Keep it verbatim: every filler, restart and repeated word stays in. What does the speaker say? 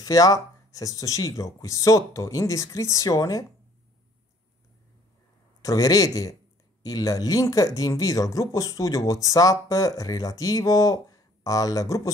F A sesto ciclo. Qui sotto in descrizione troverete il link di invito al gruppo studio WhatsApp relativo al gruppo.